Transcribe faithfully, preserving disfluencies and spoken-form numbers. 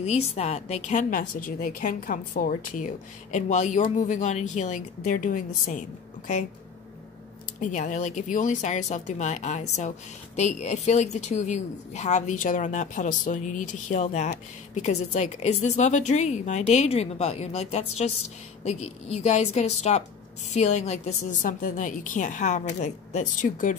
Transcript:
Release that, they can message you, they can come forward to you. And while you're moving on and healing, they're doing the same, okay? And yeah, they're like, if you only saw yourself through my eyes. So they, I feel like the two of you have each other on that pedestal, and you need to heal that, because it's like, is this love a dream? I daydream about you. And like, that's just, like, you guys gotta stop feeling like this is something that you can't have, or like that's too good.